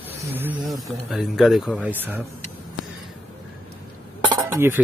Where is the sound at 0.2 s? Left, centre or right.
Centre.